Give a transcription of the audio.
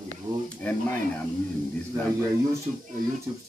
And mine, I'm using this number. Your YouTube.